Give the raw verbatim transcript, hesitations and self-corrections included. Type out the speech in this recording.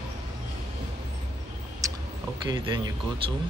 Okay, then you go to.